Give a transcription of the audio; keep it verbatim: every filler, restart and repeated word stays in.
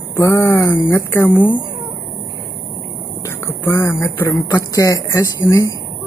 Banget kamu. Cakep banget, berempat C S ini.